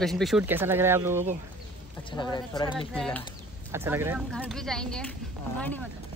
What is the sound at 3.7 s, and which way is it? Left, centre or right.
Speech, centre.